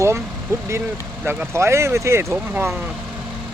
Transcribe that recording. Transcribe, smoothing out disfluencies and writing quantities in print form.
ผมขุดดินแล้วก็ถอยไปเทถมห้อง